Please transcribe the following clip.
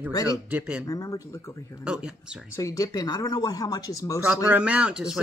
Here we go. Dip in. Remember to look over here. Oh, yeah, sorry. So you dip in. I don't know how much is mostly. Proper amount is what.